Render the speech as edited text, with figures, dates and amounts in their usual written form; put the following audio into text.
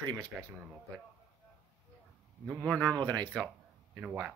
Pretty much back to normal, but more normal than I felt in a while.